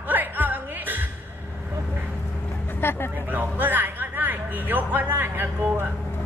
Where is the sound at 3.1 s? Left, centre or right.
Right.